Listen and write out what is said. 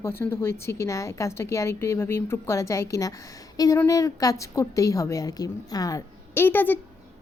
পছন্দ হয়েছে কিনা, কাজটা কি আর একটু এভাবে ইমপ্রুভ করা যায় কিনা, এই ধরনের কাজ করতেই হবে আর কি। আর এইটা যে